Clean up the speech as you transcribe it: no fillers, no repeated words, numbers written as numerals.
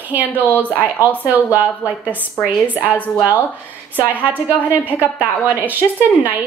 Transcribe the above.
Candles. I also love like the sprays as well. So I had to go ahead and pick up that one. It's just a nice